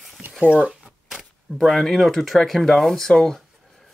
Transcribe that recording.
For Brian Eno to track him down, so.